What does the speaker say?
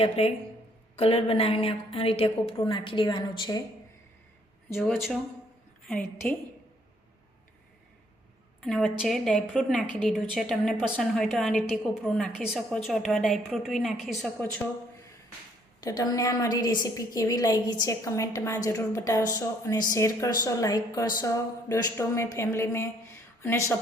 આપણે કલર બનાવીને આ રીતે કોપરું નાખી દેવાનું છે. જુઓ છો, આ રીતથી. અને વચ્ચે ડ્રાયફ્રૂટ નાખી દીધું છે. તમને પસંદ હોય તો આ રીતે કોપરું નાખી શકો છો અથવા ડ્રાયફ્રૂટ બી નાખી શકો છો. તો તમને આ મારી રેસીપી કેવી લાગી છે, કમેન્ટમાં જરૂર બતાવશો અને શેર કરશો, લાઈક કરશો દોસ્તો મેં, ફેમિલી મેં અને.